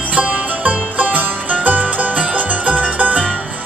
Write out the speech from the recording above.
(no speech)